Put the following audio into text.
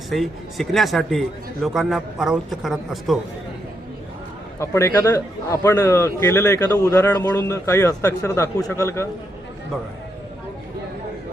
सही शिकण्यासाठी लोकांना प्रवृत्त करत असतो. आपण केलेलं एखादं उदाहरण म्हणून काही हस्ताक्षर दाखवू शकाल का? बघा.